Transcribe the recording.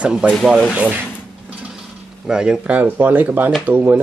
48 វ៉ុលបងប្អូន។ បាទយើងប្រើប្រព័ន្ធនេះក៏បានដែរទូមួយ។